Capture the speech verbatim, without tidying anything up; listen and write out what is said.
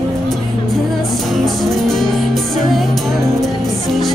他是誰？